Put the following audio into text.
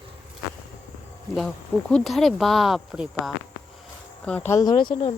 দেখো পুকুর ধারে বাপ রে বাপ, কাঁঠাল ধরেছে না।